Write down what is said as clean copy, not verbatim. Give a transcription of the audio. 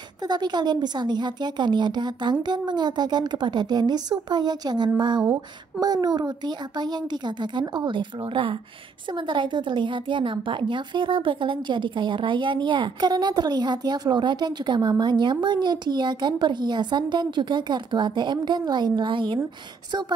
Tetapi kalian bisa lihat ya, Kania datang dan mengatakan kepada Dennis supaya jangan mau menuruti apa yang dikatakan oleh Flora. Sementara itu terlihat ya nampaknya Vera bakalan jadi kaya raya nih ya. Karena terlihat ya Flora dan juga mamanya menyediakan perhiasan dan juga kartu ATM dan lain-lain supaya